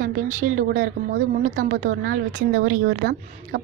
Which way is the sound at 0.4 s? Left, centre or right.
Right.